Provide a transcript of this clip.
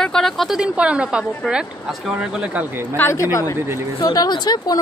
করা কতদিন পর আমরা পাবো প্রোডাক্ট? আজকে অর্ডার করলে কালকে, মানে একদিনের কালকে পাবেন। মধ্যে ডেলিভারি। টোটাল হচ্ছে।